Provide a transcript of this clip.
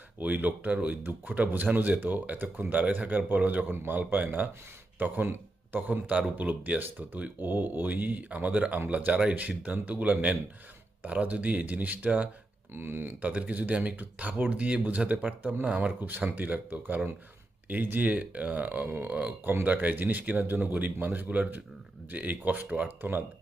ওই লোকটার ওই দুঃখটা বোঝানো যেত, এতক্ষণ দাঁড়ায় থাকার পরেও যখন মাল পায় না, তখন তখন তার উপলব্ধি আসতো। তো ওই আমাদের আমলা যারা এই সিদ্ধান্তগুলো নেন, তারা যদি এই জিনিসটা তাদেরকে যদি আমি একটু থাপড় দিয়ে বোঝাতে পারতাম না, আমার খুব শান্তি লাগতো। কারণ এই যে কম টাকায় জিনিস কেনার জন্য গরিব মানুষগুলোর যে এই কষ্ট, আর্তনাদ।